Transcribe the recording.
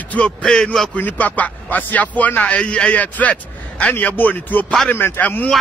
Tuo pee no aku nipa kwa. Wasiafoɔ na ɛyi ɛyɛ threat ɛne ɛbɔɔ ne tuo parliament ɛmoa.